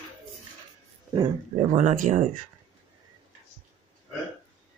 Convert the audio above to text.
Les voilà qui arrivent.